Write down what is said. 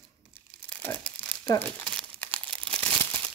აი, გავედით.